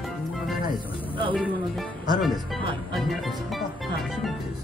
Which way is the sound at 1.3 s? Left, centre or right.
Centre.